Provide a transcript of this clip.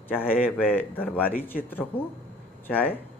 चाहे वह दरबारी चित्र हो, चाहे।